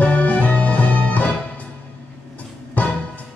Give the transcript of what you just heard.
(no speech)